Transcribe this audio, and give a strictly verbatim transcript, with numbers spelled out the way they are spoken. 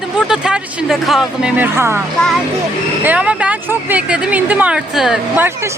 Burada ter içinde kaldım Emirhan. Geldim. E ama ben çok bekledim, indim artık. Başka.